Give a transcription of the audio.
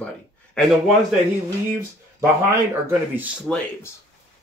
And the ones that he leaves behind are going to be slaves.